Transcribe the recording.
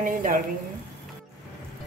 नहीं डाल रही हूँ।